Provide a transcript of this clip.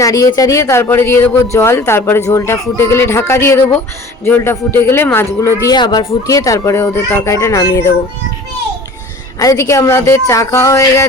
নাড়িয়ে চাড়িয়ে তারপরে দিয়ে দেবো জল। তারপরে ঝোলটা ফুটে গেলে ঢাকা দিয়ে দেবো। ঝোলটা ফুটে গেলে মাছগুলো দিয়ে আবার ফুটিয়ে তারপরে ওদের তরকারিটা নামিয়ে দেবো। আর এদিকে আমাদের চা খাওয়া হয়ে গেছে।